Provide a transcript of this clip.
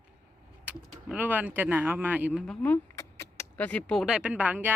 ไม่รู้ว่าจะหนาวมาอีกไหมบ้างมั้ง ก็สิปลูกได้เป็นบางอย่